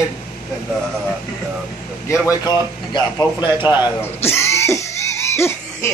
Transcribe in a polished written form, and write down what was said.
And the getaway car got four flat tires on it.